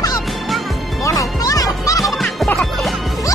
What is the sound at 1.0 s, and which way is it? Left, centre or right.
Music, left.